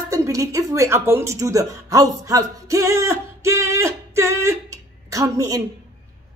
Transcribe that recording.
And believe if we are going to do the house, count me in.